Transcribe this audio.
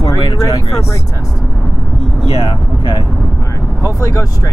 Are you ready for a brake test? Yeah, okay. All right. Hopefully it goes straight.